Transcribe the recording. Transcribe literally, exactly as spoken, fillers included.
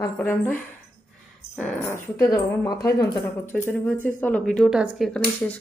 তারপরে আমরা শুতে যাবো। আমার মাথায় যন্ত্রণা করছে, ওই জন্য বলছি চলো ভিডিওটা আজকে এখানে শেষ।